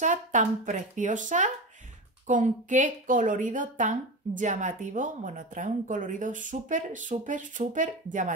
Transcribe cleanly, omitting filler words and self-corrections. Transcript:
Tan preciosa, con qué colorido tan llamativo. Bueno, trae un colorido súper, súper, súper llamativo.